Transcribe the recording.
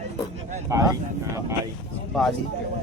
Pali. Pali.